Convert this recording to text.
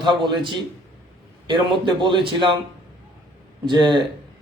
বলেছি। এর মধ্যে বলেছিলাম যে